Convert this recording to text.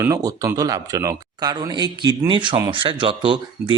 জন্য অত্যন্ত লাভজনক, কারণ এই কিডনির সমস্যা যত